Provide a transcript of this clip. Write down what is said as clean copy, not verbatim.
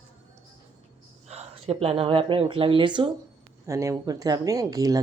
થેપલાને હવે આપણે ઉઠલાવી લઈશું અને ઉપરથી આપણે ઘી.